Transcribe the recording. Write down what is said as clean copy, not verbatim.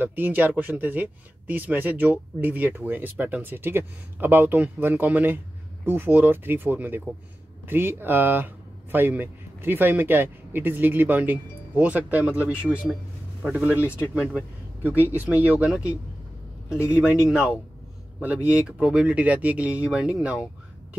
3-4 question थे 30 में से जो डिविएट हुए हैं इस पैटर्न से, ठीक है। अब आओ तुम 1 कॉमन है, 2 4 और 3 4 में देखो, 3 5 में, 3 5 में क्या है, it is legally binding हो सकता है, मतलब इशू इसमें पर्टिकुलरली स्टेटमेंट में, क्योंकि इसमें ये होगा ना कि लीगली बाइंडिंग ना हो, मतलब ये एक प्रोबेबिलिटी रहती है कि लीगली बाइंडिंग ना हो, ठीक।